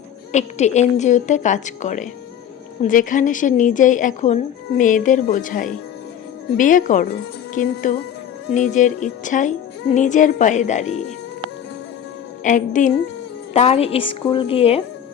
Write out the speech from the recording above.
একটি এনজিওতে কাজ করে, যেখানে সে নিজেই এখন মেয়েদের বোঝায়, বিয়ে করো, কিন্তু নিজের ইচ্ছায়, নিজের পায়ে দাঁড়িয়ে। একদিন তার স্কুল গিয়ে।